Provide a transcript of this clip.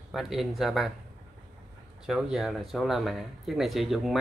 Made in Japan. Số giờ là số La Mã. Chiếc này sử dụng.